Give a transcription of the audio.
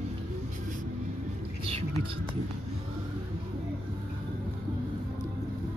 Чего тебе?